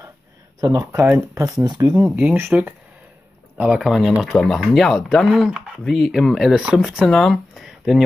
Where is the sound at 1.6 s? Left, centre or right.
Right.